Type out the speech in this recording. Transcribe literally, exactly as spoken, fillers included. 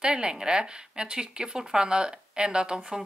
Längre. Men jag tycker fortfarande ändå att de funkar.